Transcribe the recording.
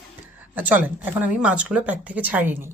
চলেন এখন আমি মাছগুলো প্যাক থেকে ছাড়িয়ে নিই।